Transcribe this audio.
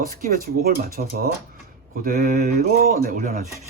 스킵해주고 홀 맞춰서 그대로 네, 올려놔 주십시오.